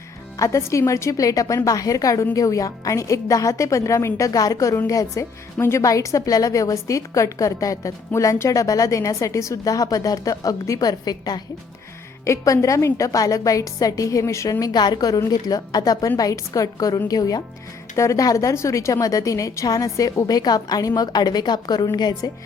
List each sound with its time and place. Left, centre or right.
0.3 s a woman's voice: left
5.5 s a woman's voice: left
5.8 s a woman's voice: left
12.2 s a woman's voice: left
17.9 s a woman's voice: left